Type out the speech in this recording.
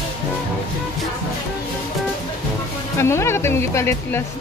Amo man na katong gipalit last.